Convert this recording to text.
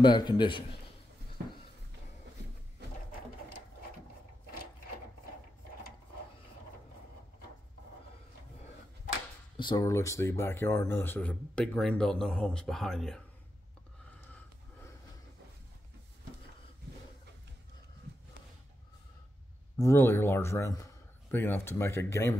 Bad condition. This overlooks the backyard. Notice there's a big green belt, no homes behind you. Really large room, big enough to make a game